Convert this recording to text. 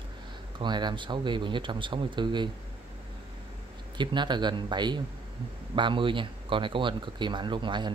Con này RAM 6 GB, bộ nhớ 164 GB, chip Snapdragon 730 nha. Con này cấu hình cực kỳ mạnh luôn, ngoại hình.